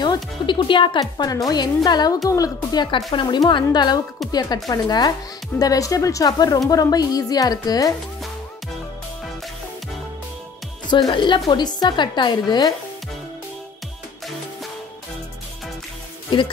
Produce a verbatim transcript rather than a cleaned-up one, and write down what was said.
குட்டி குட்டியாக கட் பண்ணணும். எந்த அளவுக்கு உங்களுக்கு குட்டியாக கட் பண்ண முடியுமோ அந்த அளவுக்கு குட்டியாக கட் பண்ணுங்கள். இந்த வெஜிடபிள் சாப்பர் ரொம்ப ரொம்ப ஈஸியாக இருக்குது. ஸோ நல்லா பொடிசாக கட் ஆயிடுது. இது.